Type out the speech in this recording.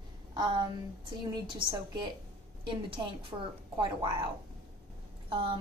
So you need to soak it in the tank for quite a while.